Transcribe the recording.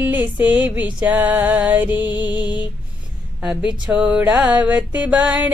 से बिचारी। अब छोड़ावत बाण।